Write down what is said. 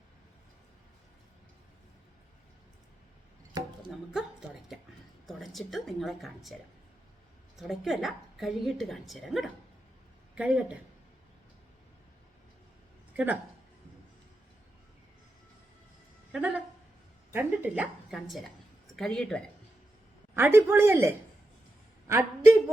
അപ്പം നമുക്ക് തുടയ്ക്കാം. തുടച്ചിട്ട് നിങ്ങളെ കാണിച്ചു തരാം. തുടയ്ക്കുമല്ല, കഴുകിയിട്ട് കാണിച്ചു തരാം കേട്ടോ. കഴുകട്ടെ കേട്ടോ, കണ്ടല്ലോ, കണ്ടിട്ടില്ല, കാണിച്ചു തരാം. കഴുകിയിട്ട് വരാം. അടിപൊളിയല്ലേ? അടിപൊളി.